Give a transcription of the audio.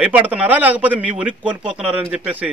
భయపడుతున్నారా లేకపోతే మీ ఉనికి కోల్పోతున్నారా అని చెప్పేసి.